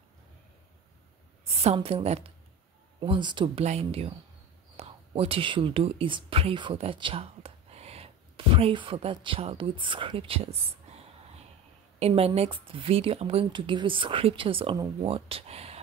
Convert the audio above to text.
Something that wants to blind you. What you should do is pray for that child. Pray for that child with scriptures. In my next video, I'm going to give you scriptures on what